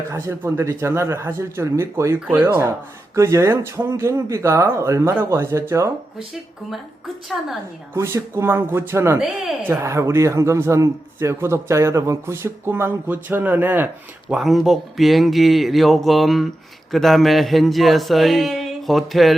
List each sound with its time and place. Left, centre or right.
0.1 s a man's voice: right
2.1 s speech: centre
2.4 s a man's voice: right
7.3 s speech: centre
7.9 s a man's voice: right
9.1 s speech: centre
9.6 s a man's voice: right
14.3 s speech: centre